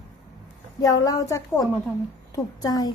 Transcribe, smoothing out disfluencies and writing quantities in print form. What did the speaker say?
เดี๋ยวเราจะกด มาทำ ถูกใจ